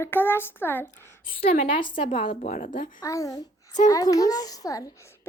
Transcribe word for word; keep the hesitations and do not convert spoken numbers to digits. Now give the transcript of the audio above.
Arkadaşlar. Süslemeler size bağlı bu arada. Aynen. Sen konuş. Arkadaşlar.